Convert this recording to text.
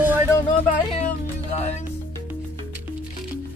I don't know about him, you guys.